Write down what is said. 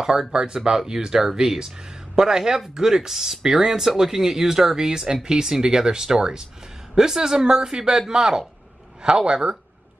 Hard parts about used RVs. But I have good experience at looking at used RVs and piecing together stories. This is a Murphy bed model. However,